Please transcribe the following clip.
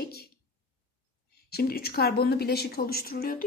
Şimdi 3 karbonlu bileşik oluşturuluyordu.